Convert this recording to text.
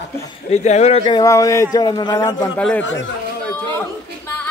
Y te juro que debajo de ese choro no nadan pantaletas.